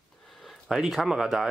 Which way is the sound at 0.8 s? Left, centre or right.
Centre.